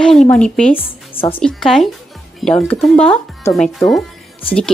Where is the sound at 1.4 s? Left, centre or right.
Centre.